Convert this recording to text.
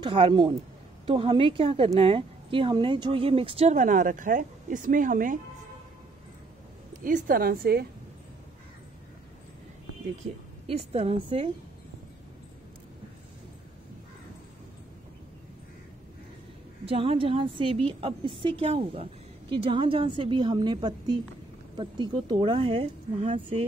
Hormone. तो हमें क्या करना है कि हमने जो ये मिक्सचर बना रखा है इसमें हमें इस तरह से देखिए, इस तरह से जहाँ जहाँ से भी, अब इससे क्या होगा कि जहाँ जहाँ से भी हमने पत्ती को तोड़ा है वहाँ से।